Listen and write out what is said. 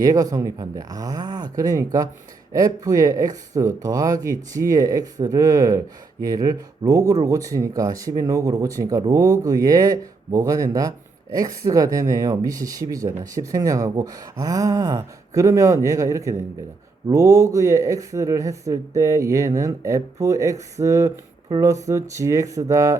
얘가 성립한대. 아, 그러니까 f의 x 더하기 g의 x를 얘를 로그를 고치니까 10인 로그로 고치니까 로그에 뭐가 된다? X가 되네요. 밑이 10이잖아. 10 생략하고. 아, 그러면 얘가 이렇게 되는 거죠. 로그의 x를 했을 때 얘는 fx 플러스 gx다.